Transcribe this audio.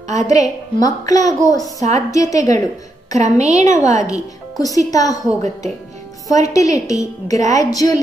ಆದರೆ ಮಕ್ಕಳಾಗೋ ಸಾಧ್ಯತೆಗಳು ಕ್ರಮೇಣವಾಗಿ ಕುಸಿತಾ ಹೋಗುತ್ತೆ. Fertility gradually.